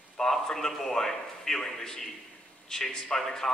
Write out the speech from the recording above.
Bought from the boy, feeling the heat, chased by the